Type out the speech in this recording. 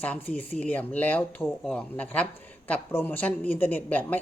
3 4 สี่เหลี่ยมแล้วโทรออกนะครับ กับโปรโมชั่นอินเทอร์เน็ตแบบไม่